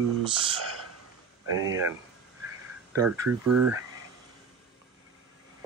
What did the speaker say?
And Dark Trooper.